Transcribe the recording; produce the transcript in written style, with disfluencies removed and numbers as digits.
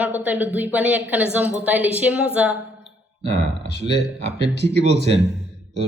আমার কথা হলো দুই পানি একখানে জমবো, তাইলে সে মজা। না, আসলে আপনি ঠিকই বলছেন। তো।